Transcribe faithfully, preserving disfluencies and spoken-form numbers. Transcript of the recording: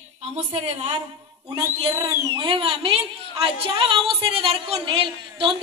Vamos a heredar una tierra nueva, amén. Allá vamos a heredar con Él. Donde